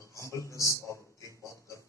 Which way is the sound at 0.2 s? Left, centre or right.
Left.